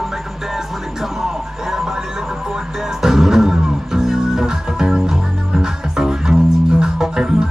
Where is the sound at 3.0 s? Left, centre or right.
Centre.